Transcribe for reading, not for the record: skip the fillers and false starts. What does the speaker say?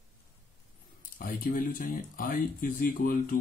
आई की वैल्यू चाहिए, I is equal to।